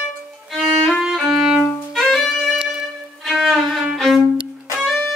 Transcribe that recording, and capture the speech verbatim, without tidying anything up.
(no speech)